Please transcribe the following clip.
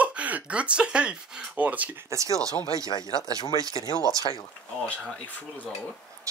Good save. Oh, dat scheelt al zo'n beetje, weet je dat? En zo'n beetje kan heel wat schelen. Oh, ik voel het al hoor.